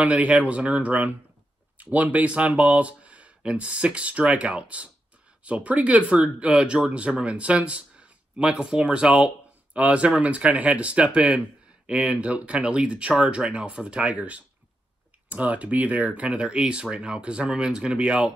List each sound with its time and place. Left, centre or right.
0.0 s speech: right
9.8 s speech: right